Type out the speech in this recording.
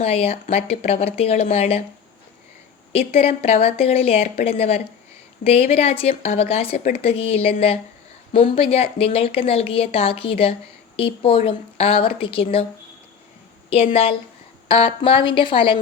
മറ്റ് പ്രവൃത്തികളുമാണ്. ഇത്തരം പ്രവൃത്തികളിലേർപ്പെടുന്നവർ ദൈവരാജ്യം അവകാശപ്പെടുത്തുകയില്ലെന്ന് മുമ്പ് ഞാൻ നിങ്ങൾക്ക് നൽകിയ താക്കീത് ഇപ്പോഴും ആവർത്തിക്കുന്നു. എന്നാൽ ആത്മാവിന്റെ ഫലങ്ങൾ.